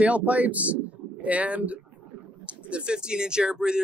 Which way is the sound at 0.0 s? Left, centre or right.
Right.